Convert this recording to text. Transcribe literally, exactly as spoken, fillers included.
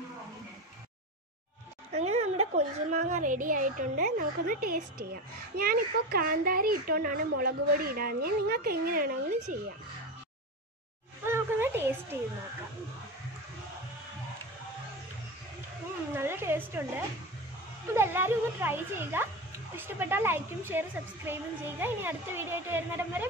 അങ്ങനെ നമ്മുടെ കൊഞ്ചുമാങ്ങ റെഡി ആയിട്ടുണ്ട്. നമുക്കൊന്ന് ടേസ്റ്റ് ചെയ്യാം. ഞാനിപ്പോൾ കാന്താരി ഇട്ടുകൊണ്ടാണ് മുളക് പൊടി ഇടാഞ്ഞത്. നിങ്ങൾക്ക് എങ്ങനെ വേണമെങ്കിലും ചെയ്യാം. അപ്പോൾ നമുക്കൊന്ന് ടേസ്റ്റ് ചെയ്ത് നോക്കാം. നല്ല ടേസ്റ്റ് ഉണ്ട്. ഇതെല്ലാവരും ഒന്ന് ട്രൈ ചെയ്യുക. ഇഷ്ടപ്പെട്ടാൽ ലൈക്കും ഷെയറും സബ്സ്ക്രൈബും ചെയ്യുക. ഇനി അടുത്ത വീഡിയോ ആയിട്ട് വരുന്നിടം വരെ.